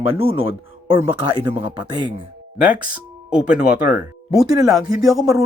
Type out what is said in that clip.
Malunod or makain ng mga pating. Next, open water. Buti na lang hindi ako marunong.